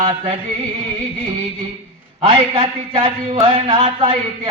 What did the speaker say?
जी जी जी. ऐका तिच्या जीवनाचा इतिहास.